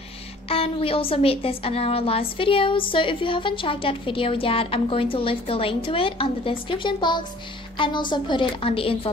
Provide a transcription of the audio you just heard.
And we also made this in our last video, so if you haven't checked that video yet, I'm going to leave the link to it on the description box and also put it on the info